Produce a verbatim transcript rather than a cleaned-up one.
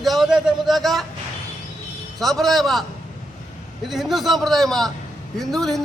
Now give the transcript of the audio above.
దేవాదాయ ధర్మదాకా సాంప్రదాయమా? ఇది హిందూ సాంప్రదాయమా? హిందువులు హిందూ.